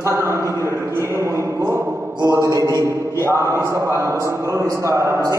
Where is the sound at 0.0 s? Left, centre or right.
Right.